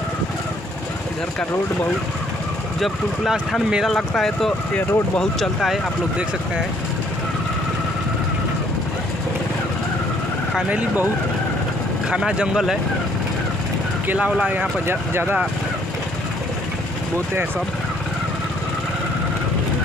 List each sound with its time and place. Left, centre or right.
2.8 s speech: centre
10.7 s speech: centre
12.1 s speech: centre
14.0 s speech: centre
14.9 s speech: right